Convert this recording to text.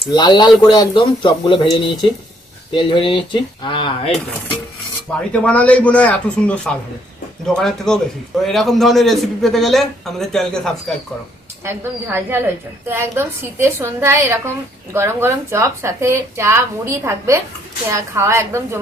লাল লাল করে একদম চপগুলো ভেজে নিয়েছি, তেল ঝরিয়ে নিচ্ছি। হ্যাঁ, এই তো বাড়িতে বানালেই মনে হয় এত সুন্দর স্বাদ হবে, দোকানের থেকেও বেশি। তো এরকম ধরনের রেসিপি পেতে গেলে আমাদের চ্যানেলকে সাবস্ক্রাইব করো। একদম ঝাল ঝাল হয়েছে। তো একদম শীতের সন্ধ্যায় এরকম গরম গরম চপ, সাথে চা মুড়ি থাকবে, খাওয়া একদম।